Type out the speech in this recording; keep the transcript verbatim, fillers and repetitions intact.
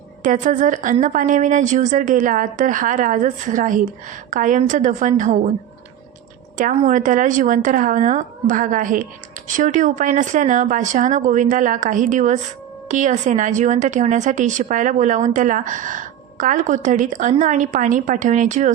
त्याचा जर अन्न पाण्याविना जीव जर गेला तर हा राजच राहील कायमचं दफन होऊन. त्यामुळं त्याला जिवंत राहणं भाग आहे. शेवटी उपाय नसल्यानं बादशहानं गोविंदाला काही दिवस की असेना जिवंत ठेवण्यासाठी शिपायाला बोलावून त्याला कालकोठडीत अन्न आणि पाणी पाठवण्याची व्यवस्था.